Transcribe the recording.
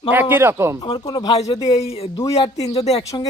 একই রকম। আমার কোনো ভাই যদি এই 2 আর 3 যদি একসঙ্গে।